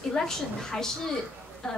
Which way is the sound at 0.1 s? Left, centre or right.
Centre.